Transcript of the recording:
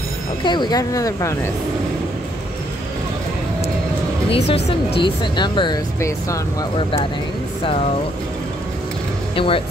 Okay, we got another bonus. And these are some decent numbers based on what we're betting, so, and we're at